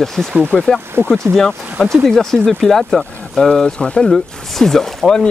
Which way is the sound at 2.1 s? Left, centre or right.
Centre.